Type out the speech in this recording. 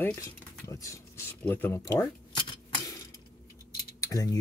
Legs. Let's split them apart. And then